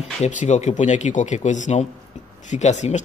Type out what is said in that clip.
É possível que eu ponha aqui qualquer coisa, senão fica assim. Mas